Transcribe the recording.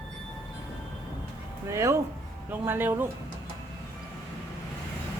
เร็ว ลงมาเร็วลูก